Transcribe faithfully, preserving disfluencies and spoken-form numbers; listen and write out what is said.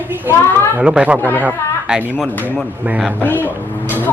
เดี๋ยวลงไปพร้อมกันนะครับ ไอ้นิมนต์นิมนต์ แม่ หาปลาก่อน